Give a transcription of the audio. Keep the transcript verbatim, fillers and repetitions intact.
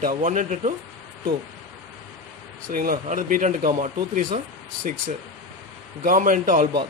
One into two two. சரிங்களா? அடுத்து beta into gamma, two threes are six. Gamma into alpha.